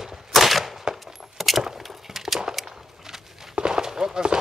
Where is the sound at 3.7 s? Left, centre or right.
Right.